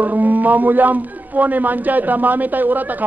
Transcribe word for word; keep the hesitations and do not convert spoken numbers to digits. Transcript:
Mamullanpuni manchayta mamitay urata.